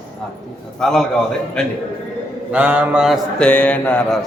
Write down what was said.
తాళాలు కావాలి, రండి. నమస్తే నర.